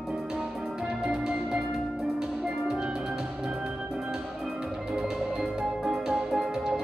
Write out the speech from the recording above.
(no speech)